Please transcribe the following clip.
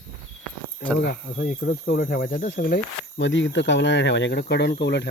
हे बघा, असं इकडंच कौलं ठेवायचं तर सगळे मध्ये इथं कवला नाही ठेवायचं, इकडं कडण कौलं ठेवायचं.